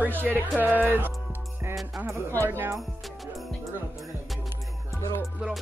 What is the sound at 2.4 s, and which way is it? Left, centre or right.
Speech, right.